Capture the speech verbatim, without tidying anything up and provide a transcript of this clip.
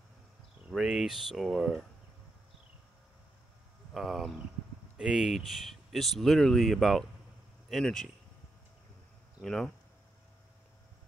race or um, age. It's literally about energy, you know?